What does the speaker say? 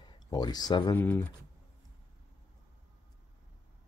47.